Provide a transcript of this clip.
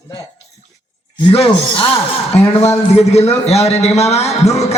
ఇదిగో ఆయన వాళ్ళ దిగదిగెళ్ళు. ఎవరింటికి మామ? నువ్వు.